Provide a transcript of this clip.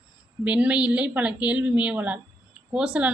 வெண்மை இல்லை பல கேள்வி மேவலால். கோசல.